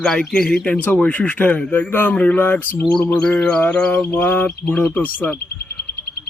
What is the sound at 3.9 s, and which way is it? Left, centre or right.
Bird, left.